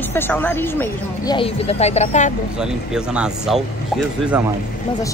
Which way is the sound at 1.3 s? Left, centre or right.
Centre.